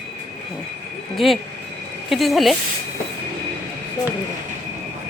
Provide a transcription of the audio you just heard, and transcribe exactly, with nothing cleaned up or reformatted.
घे. किती झाले?